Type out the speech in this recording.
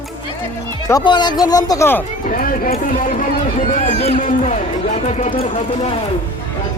তপন একজন নাম তো কর। যাতে ক্ষেতের ক্ষতি না হয়।